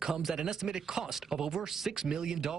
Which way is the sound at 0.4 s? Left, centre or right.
Centre.